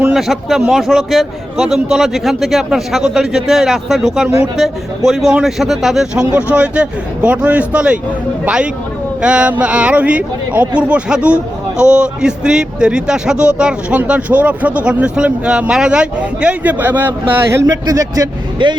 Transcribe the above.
খুলনা সাতক্ষীরা মহাসড়কের কদমতলা, যেখান থেকে আপনার সাগরদাঁড়ি যেতে হয়, রাস্তায় ঢোকার মুহূর্তে পরিবহনের সাথে তাদের সংঘর্ষ হয়েছে। ঘটনাস্থলেই বাইক আরোহী অপূর্ব সাধু ও স্ত্রী রীতা সাধু ও তার সন্তান সৌরভ সাধু ঘটনাস্থলে মারা যায়। এই যে হেলমেটটি দেখছেন, এই